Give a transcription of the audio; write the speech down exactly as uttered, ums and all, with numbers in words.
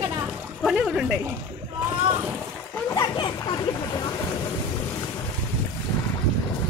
ಕೊನೆ ಉರುಂಡೈ.